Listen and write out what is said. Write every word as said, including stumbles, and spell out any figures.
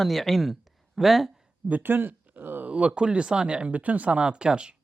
Ve bütün ve kulli sani'in, bütün sanatkar.